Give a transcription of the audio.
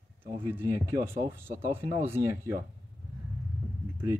Então o vidrinho aqui, ó, só tá o finalzinho aqui, ó. De pretinho.